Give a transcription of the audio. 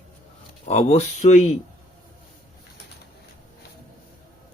অবশ্যই।